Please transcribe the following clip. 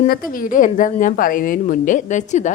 ഇന്നത്തെ വീഡിയോ എന്താണെന്ന് ഞാൻ പറയുന്നതിന് മുന്നേ ദച്ചുത.